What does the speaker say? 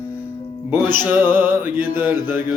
Boşa gider de.